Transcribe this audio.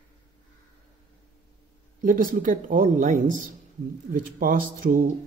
Let us look at all lines which pass through